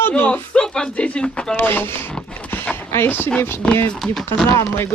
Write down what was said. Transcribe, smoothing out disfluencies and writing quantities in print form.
No super, 10 balonów. A jeszcze nie pokazałam mojego.